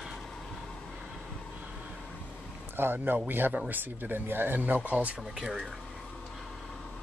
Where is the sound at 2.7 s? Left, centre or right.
Right.